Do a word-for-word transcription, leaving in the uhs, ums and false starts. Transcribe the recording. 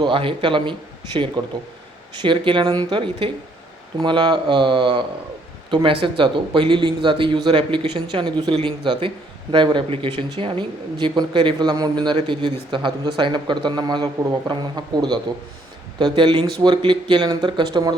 आहे त्याला मी शेअर करतो. शेअर केल्यानंतर इथे तुम्हाला तो मेसेज जातो. पहिली लिंक जाते युजर ॲप्लिकेशनची आणि दुसरी लिंक जाते ड्रायव्हर ॲप्लिकेशनची आणि जे पण काही रेफरल अमाऊंट मिळणार आहे ते तिथे दिसतं. हा तुमचा साईनअप करताना माझा कोड वापरा म्हणून हा कोड जातो. तर त्या लिंक्सवर क्लिक केल्यानंतर कस्टमर.